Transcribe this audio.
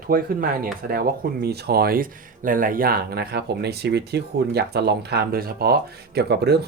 ถ้วยขึ้นมาเนี่ยแสดงว่าคุณมี choice หลาย ๆ อย่างนะครับผมในชีวิตที่คุณอยากจะลองทำโดยเฉพาะเกี่ยวกับเรื่อง